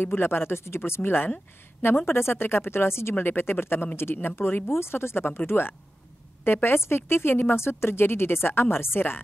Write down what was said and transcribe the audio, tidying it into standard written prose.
879, namun pada saat rekapitulasi jumlah DPT bertambah menjadi 60.182. TPS fiktif yang dimaksud terjadi di Desa Amarsera.